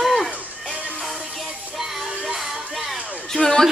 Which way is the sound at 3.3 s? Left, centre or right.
Centre.